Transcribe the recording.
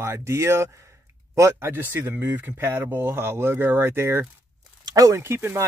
idea, but I just see the Move compatible logo right there. Oh, and keep in mind,